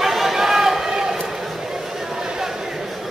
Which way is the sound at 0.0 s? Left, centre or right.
Centre.